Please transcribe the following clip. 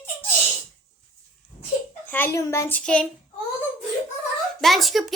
Helyum ben çıkayım. Oğlum burada. Ben çıkıp.